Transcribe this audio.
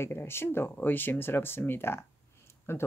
신도 의심스럽습니다.